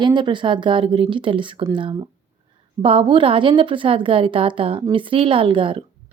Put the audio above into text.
రాజేంద్ర ప్రసాద్ గారి గురించి తెలుసుకుందాము. బాబు రాజేంద్ర ప్రసాద్ గారి తాత మిశ్రీలాల్ గారు.